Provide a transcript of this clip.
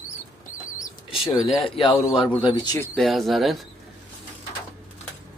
Şöyle yavru var burada bir çift beyazların.